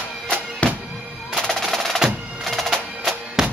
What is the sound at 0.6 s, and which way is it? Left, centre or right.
Bagpipes, left.